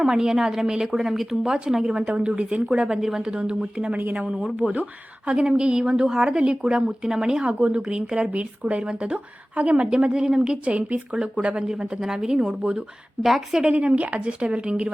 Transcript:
ಮಣಿಯನ್ನ ಅದರ ಮೇಲೆ ಕೂಡ ನಮಗೆ ತುಂಬಾ ಚೆನ್ನಾಗಿರುವಂತಹ ಒಂದು ಡಿಸೈನ್ ಕೂಡ ಬಂದಿರುವಂತದ್ದು ಒಂದು ಮುತ್ತಿನ ಮಣಿಗೆ ನಾವು ನೋಡಬಹುದು. ಹಾಗೆ ನಮಗೆ ಈ ಒಂದು ಹಾರದಲ್ಲಿ ಕೂಡ ಮುತ್ತಿನ ಮಣಿ ಹಾಗೂ ಒಂದು green colour beads ಕೂಡ ಇರುವಂತದ್ದು. ಹಾಗೆ ಮಧ್ಯ ಮಧ್ಯದಲ್ಲಿ ನಮಗೆ ಚೈನ್ ಪೀಸ್ಗಳು ಕೂಡ ಬಂದಿರುವಂತದ್ದು ನಾವಿಲ್ಲಿ ನೋಡಬಹುದು. ಬ್ಯಾಕ್ ಸೈಡ್ ಅಲ್ಲಿ ನಮಗೆ ಅಡ್ಜಸ್ಟಬಲ್ ರಿಂಗ್.